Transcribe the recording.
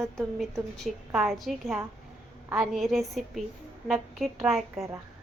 तुम्ही तुमची काळजी घ्या आणि रेसिपी नक्की ट्राय करा.